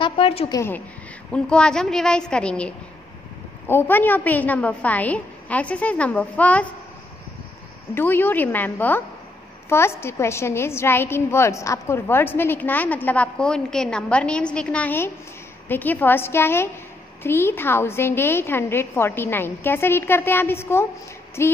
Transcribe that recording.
पढ़ चुके हैं, उनको आज हम रिवाइज करेंगे। Open your page number 5, exercise number first. Do you remember? First question is write in words. आपको वर्ड्स में लिखना है, मतलब आपको इनके नंबर नेम्स लिखना है। देखिए फर्स्ट क्या है, 3849। कैसे रीड करते हैं आप इसको?